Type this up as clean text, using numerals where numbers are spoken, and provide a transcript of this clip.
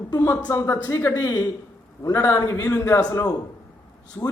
పుట్టుమచ్చంత చీకటి ఉండడానికి వీలుంది అసలు?